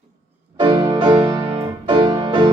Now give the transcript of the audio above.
(no speech)